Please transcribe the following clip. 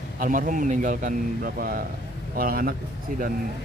Almarhum meninggalkan berapa orang anak sih dan